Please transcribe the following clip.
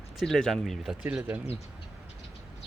찔레장미입니다. 찔레장미.